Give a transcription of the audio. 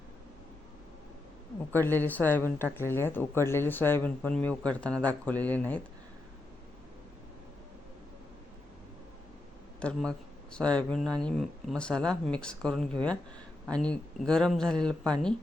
उकडलेली सोयाबीन टाकलेली आहेत. उकडलेली सोयाबीन पण मी उकडताना दाखवलेले नाहीत. तर मग सोयाबीन आणि मसाला मिक्स करून घेऊया आणि गरम झालेलं पाणी.